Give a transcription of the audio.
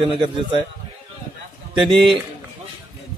देणं गरजेचं आहे. त्यांनी.